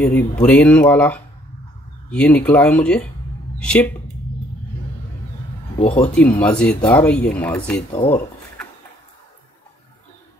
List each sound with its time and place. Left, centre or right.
0.0 s a woman's voice: centre
5.8 s speech: centre
6.4 s speech: centre
7.9 s speech: centre